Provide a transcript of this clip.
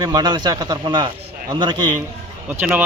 మండల శాఖ తరఫున అందరికీ వచ్చిన.